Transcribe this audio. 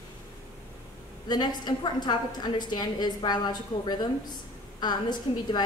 The next important topic to understand is biological rhythms. This can be divided